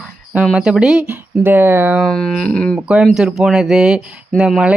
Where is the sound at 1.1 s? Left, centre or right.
Right.